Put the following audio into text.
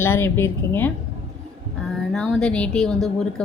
எல்லோரும் எப்படி இருக்கீங்க? நான் வந்து நேட்டிவ் வந்து ஊருக்கு.